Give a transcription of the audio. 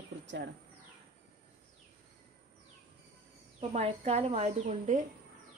കുറിച്ചാണ്. ഇപ്പോൾ മഴക്കാലമായതുകൊണ്ട്.